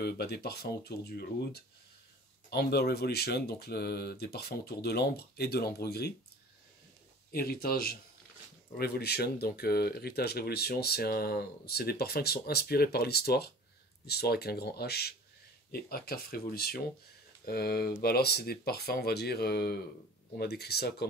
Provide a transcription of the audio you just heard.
Des parfums autour du oud. Amber Revolution, donc des parfums autour de l'ambre et de l'ambre gris. Heritage Revolution, donc Heritage Revolution, c'est des parfums qui sont inspirés par l'histoire, l'histoire avec un grand H. Et Akaf Revolution, là c'est des parfums, on va dire, on a décrit ça comme